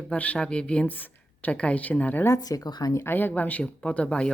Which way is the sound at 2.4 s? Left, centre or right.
Left.